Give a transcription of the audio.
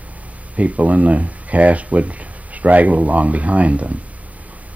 People in the cast would straggle along behind them.